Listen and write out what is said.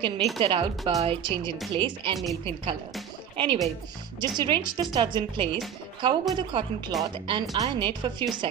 Can make that out by change in place and nail paint color. Anyway, just arrange the studs in place, cover with a cotton cloth and iron it for a few seconds.